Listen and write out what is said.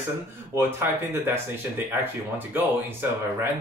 Will type in the destination they actually want to go instead of a random.